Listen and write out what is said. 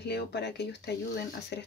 Leo, para que ellos te ayuden a hacer.